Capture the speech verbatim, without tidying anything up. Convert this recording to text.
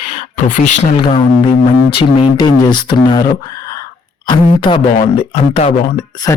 ప్రొఫెషనల్గా ఉంది, మంచి మెయింటైన్ చేస్తున్నారు. అంతా బాగుంది, అంతా బాగుంది. సరే.